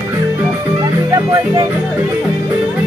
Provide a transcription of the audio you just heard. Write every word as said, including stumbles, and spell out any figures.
दुईटा।